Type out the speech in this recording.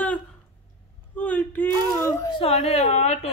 उठी हूँ 8:30।